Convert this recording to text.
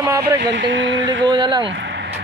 Mga pre, konting ligo na lang.